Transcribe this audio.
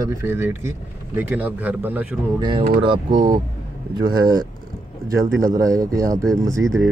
अभी फ़ेज़ 8 की, लेकिन अब घर बनना शुरू हो गए हैं और आपको जो है जल्दी नज़र आएगा कि यहाँ पे मज़ीद रेट।